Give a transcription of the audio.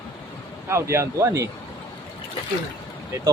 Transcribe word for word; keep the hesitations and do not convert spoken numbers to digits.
ข้าวเดียวตัวนี่ ได้ต